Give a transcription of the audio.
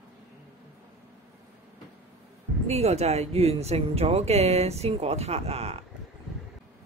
呢個就係完成咗嘅鮮果撻啦。